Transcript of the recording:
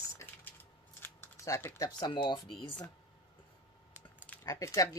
So I picked up some more of these. I picked up